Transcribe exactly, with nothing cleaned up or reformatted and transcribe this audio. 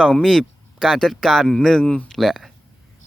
ต้องมีการจัดการหนึ่งแหละ